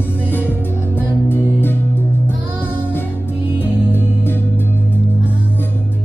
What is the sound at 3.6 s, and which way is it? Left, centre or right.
Music, left.